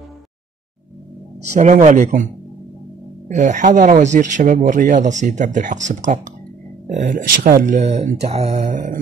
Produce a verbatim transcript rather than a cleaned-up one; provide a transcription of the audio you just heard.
السلام عليكم. حضر وزير الشباب والرياضة السيد عبد الحق سبقاق الأشغال نتاع.